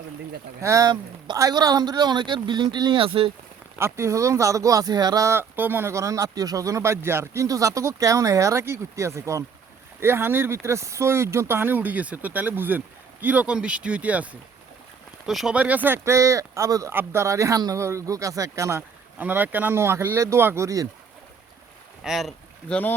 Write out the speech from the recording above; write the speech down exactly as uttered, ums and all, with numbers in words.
হ্যাঁ, আইগর আলহামদুলিল্লাহ অনেকের বিল্ডিং টিল্ডিং আছে, আত্মীয় স্বজন যাদগো আছে, হেরা তো মনে করেন আত্মীয় স্বজনের বাজ্যার, কিন্তু যাতকো কেউ নেই, হেরা কি করতে আছে কন? এই হানির ভিতরে সই পর্যন্ত হানি উড়ে গেছে, তো তাহলে বুঝেন কী রকম বৃষ্টি হইতে আছে। তো সবার কাছে একটাই আবদার আর হান কাছে একখানা আপনারা একখানা নোয়াখালীলে দোয়া করিয়েন আর যেন।